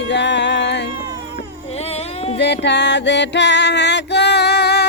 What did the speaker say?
যায়। জেঠা জেঠা।